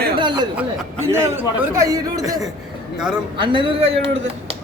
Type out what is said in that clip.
പിന്നെ ഒരു കൈയിട്ട് കൊടുത്ത്. കാരണം അണ്ണനൊരു കൈയ്യോട് കൊടുത്ത്.